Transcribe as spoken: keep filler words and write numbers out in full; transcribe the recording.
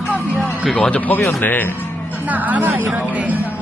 펍이야. 그니까 완전 펍이었네. 나 알아, 이런데.